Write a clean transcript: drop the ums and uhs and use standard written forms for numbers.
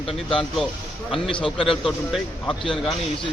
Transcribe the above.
దాంట్లో అన్ని సౌకర్యాలతో ఉంటాయి. ఆక్సిజన్ కానీ, ఈసీజీ.